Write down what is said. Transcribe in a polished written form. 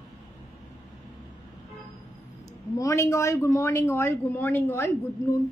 Good morning all, good morning all, good morning all, good noon.